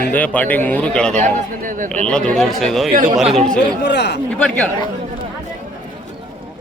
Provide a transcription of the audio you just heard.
ಒಂದೇ ಪಾಟಿಗೆ ಮೂರು ಕೇಳದ ನೋಡಿ. ಎಲ್ಲ ದೊಡ್ಡ ದೊಡ್ಡ ಸೈಜು. ಇದು ಭಾರಿ ದೊಡ್ಡ ಸೈಜು.